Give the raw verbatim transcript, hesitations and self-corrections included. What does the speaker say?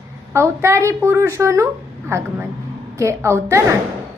અવતારી પુરુષોનું આગમન કે અવતરણ.